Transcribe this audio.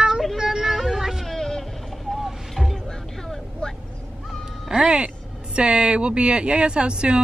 All right, say we'll be at Yaya's house soon.